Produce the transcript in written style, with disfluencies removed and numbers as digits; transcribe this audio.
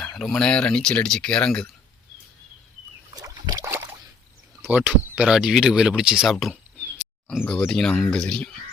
ரொம்ப நேரம் நீச்சல் அடித்து கிறங்குது. போட்டு பெறாட்டி வீட்டுக்கு போயில பிடிச்சி சாப்பிட்ரும். அங்கே பார்த்தீங்கன்னா அங்கே தெரியும்.